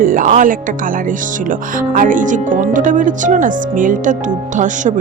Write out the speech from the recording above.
লাল একটা কালার এসেছিলো। আর এই যে গন্ধটা বেরোচ্ছিলো না, স্মেলটা দুর্ধর্ষ।